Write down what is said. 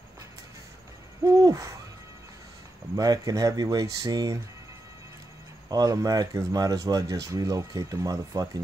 Woo. American heavyweight scene. All Americans might as well just relocate to motherfucking